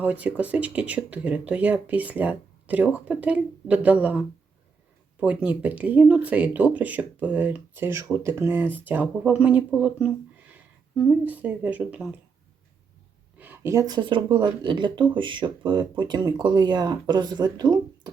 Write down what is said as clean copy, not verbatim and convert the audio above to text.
А оці косички 4, то я після трьох петель додала по одній петлі. Ну, це і добре, щоб цей жгутик не стягував мені полотно. Ну і все, в'яжу далі. Я це зробила для того, щоб потім, коли я розведу, то